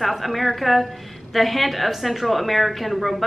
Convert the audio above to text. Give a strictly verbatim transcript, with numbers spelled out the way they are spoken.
South America, the hint of Central American Robusta.